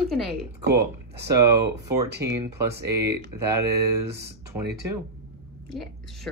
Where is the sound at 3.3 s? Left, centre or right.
Centre.